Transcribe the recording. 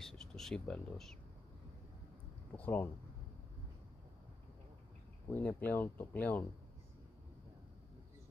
Του σύμπαντος, του χρόνου, που είναι πλέον το πλέον.